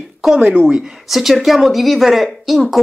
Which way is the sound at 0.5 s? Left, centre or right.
Right.